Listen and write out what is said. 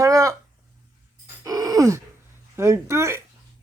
하나, 둘.